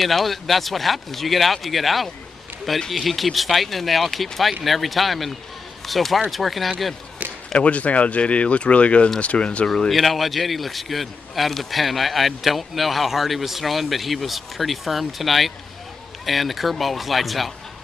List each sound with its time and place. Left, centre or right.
0.0 s a man's voice: centre
7.5 s speech: left
9.8 s a man's voice: centre